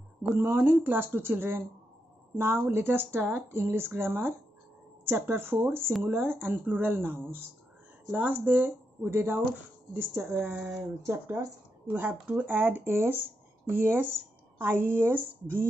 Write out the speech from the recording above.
Good morning, class 2 children. Now let us start English grammar, chapter 4, singular and plural nouns. Last day we did out this chapters. You have to add S, ES, IES, V.